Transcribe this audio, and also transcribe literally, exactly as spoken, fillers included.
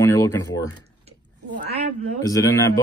One you're looking for. Well, I have multiple Is it in that book?